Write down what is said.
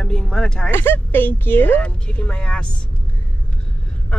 On being monetized. Thank you. And kicking my ass.